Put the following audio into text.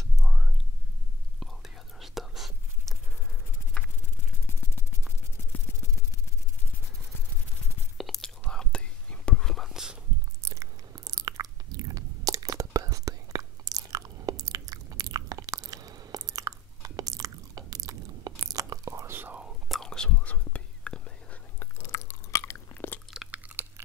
Or all the other stuffs. I love the improvements. It's the best thing. Also, tongue swirls would be amazing.